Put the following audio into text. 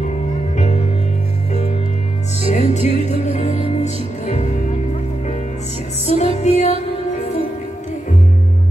Senti il dolore della musica, si alzò dal pianoforte.